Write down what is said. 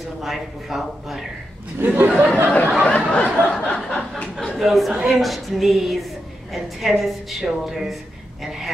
A life without butter. Those pinched knees and tennis shoulders and